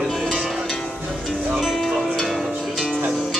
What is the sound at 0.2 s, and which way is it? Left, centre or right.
Music, centre.